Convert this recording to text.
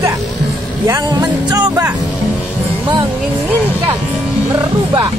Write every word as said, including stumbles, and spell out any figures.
Yang mencoba menginginkan merubah.